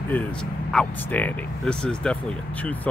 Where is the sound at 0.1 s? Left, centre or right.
Centre.